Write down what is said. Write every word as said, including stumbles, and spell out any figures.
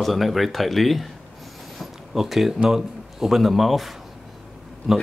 The neck very tightly. Okay, now open the mouth. Now.